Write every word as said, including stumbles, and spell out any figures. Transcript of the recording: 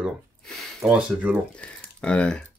Oh, c'est violent. Allez.